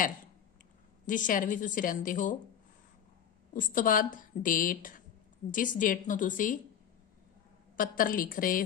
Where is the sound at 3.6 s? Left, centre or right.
Left.